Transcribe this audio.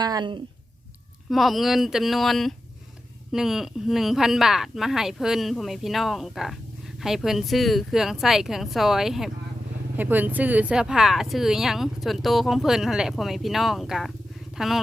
มอบเงินจำนวน 1,000 บาทมาให้เพิ่นพ่อแม่พี่น้องกะให้เพิ่นซื้อเครื่องใช้เครื่องซอยให้เพิ่นซื้อเสื้อผ้าซื้อหยังส่วนโตวของเพิ่นนั่นแหละพ่อแม่พี่น้องกะทางน้อง